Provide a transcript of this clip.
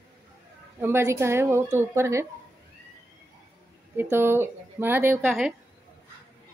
अंबाजी का है वो तो ऊपर है, ये तो महादेव का है।